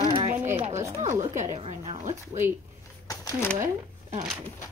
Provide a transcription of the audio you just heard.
Alright, hey, let's not look at it right now. Let's wait. Wait, what? Oh, okay.